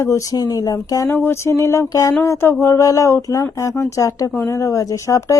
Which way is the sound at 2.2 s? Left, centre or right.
Left.